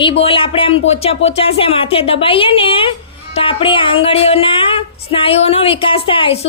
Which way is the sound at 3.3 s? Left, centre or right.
Centre.